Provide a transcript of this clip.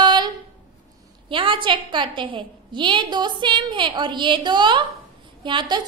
यहाँ चेक करते हैं, ये दो सेम है और ये दो, यहाँ तो।